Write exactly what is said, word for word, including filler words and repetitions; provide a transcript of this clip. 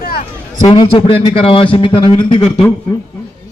सोनल चोपडे यांनी करावा अशी मी त्यांना विनंती करतो.